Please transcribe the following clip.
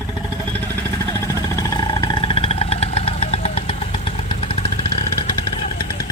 (no speech)